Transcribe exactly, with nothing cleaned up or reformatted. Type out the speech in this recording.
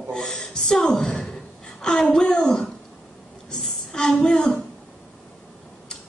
So, I will, I will.